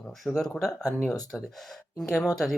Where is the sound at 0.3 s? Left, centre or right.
Centre.